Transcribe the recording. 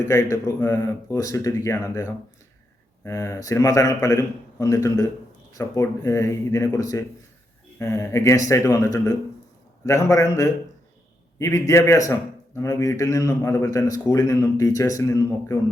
ആയിട്ട് പോസ്റ്റ് ഇട്ടിരിക്കുകയാണ് അദ്ദേഹം. സിനിമാ താരങ്ങൾ പലരും വന്നിട്ടുണ്ട്, സപ്പോർട്ട് ഇതിനെക്കുറിച്ച് എഗെയിൻസ്റ്റായിട്ട് വന്നിട്ടുണ്ട്. അദ്ദേഹം പറയുന്നത് ഈ വിദ്യാഭ്യാസം നമ്മുടെ വീട്ടിൽ നിന്നും അതുപോലെ തന്നെ സ്കൂളിൽ നിന്നും ടീച്ചേഴ്സിൽ നിന്നും ഒക്കെ.